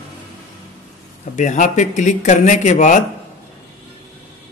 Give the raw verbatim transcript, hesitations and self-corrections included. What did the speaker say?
अब यहाँ पे क्लिक करने के बाद।